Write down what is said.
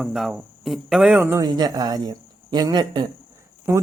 ഉണ്ടാവും. ഇത്രയേ ഉള്ളൂ ഇതിന്റെ കാര്യം. എന്നിട്ട്.